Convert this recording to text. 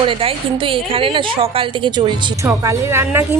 করে দেয়, কিন্তু এখানে না সকাল থেকে চলছে। সকালে রান্না।